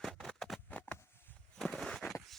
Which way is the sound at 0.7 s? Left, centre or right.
Left.